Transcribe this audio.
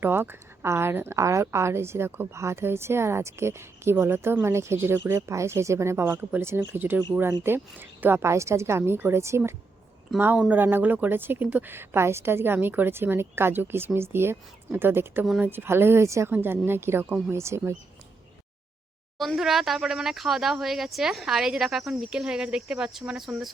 টক আর আর আর এই যে দেখো ভাত হয়েছে। আর আজকে কি বলতো, মানে খেজুরের গুড়ের পায়েস হয়েছে। মানে বাবাকে বলেছিলাম খেজুরের গুড় আনতে, তো পায়েসটা আজকে আমিই করেছি। মানে মা অন্য রান্নাগুলো করেছে, কিন্তু পায়েসটা আজকে আমি করেছি, মানে কাজু কিশমিশ দিয়ে। তো দেখতে মনে হচ্ছে ভালোই হয়েছে, এখন জানি না কীরকম হয়েছে। বন্ধুরা, তারপরে মানে খাওয়া দাওয়া হয়ে গেছে। আর এই যে দেখো এখন বিকেল হয়ে গেছে, দেখতে পাচ্ছ মানে সন্ধ্যে।